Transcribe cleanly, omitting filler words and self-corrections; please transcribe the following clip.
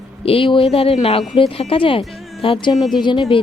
এই ওয়েদারে না ঘুরে থাকা যায়, তার জন্য দুজনে।